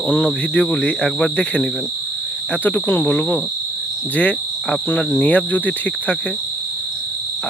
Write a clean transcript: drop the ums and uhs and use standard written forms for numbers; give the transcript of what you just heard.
অন্য ভিডিওগুলি একবার দেখে নেবেন। এতটুকুন বলবো যে আপনার নিয়ত যদি ঠিক থাকে।